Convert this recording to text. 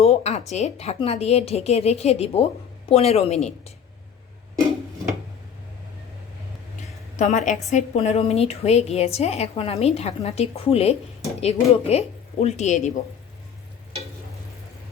লো আঁচে ঢাকনা দিয়ে ঢেকে রেখে দিব 15 মিনিট। তো আমার এক সাইড 15 মিনিট হয়ে গিয়েছে। এখন আমি ঢাকনাটি খুলে এগুলোকে উল্টিয়ে দিব।